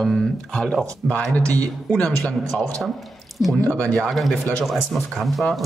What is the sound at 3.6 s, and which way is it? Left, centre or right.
Speech, centre.